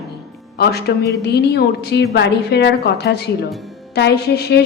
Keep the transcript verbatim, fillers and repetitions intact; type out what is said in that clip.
অষ্টমীর দিনই অর্চির বাড়ি ফেরার কথা ছিল, তাই সে শেষ।